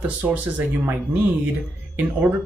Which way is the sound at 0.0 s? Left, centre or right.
Right.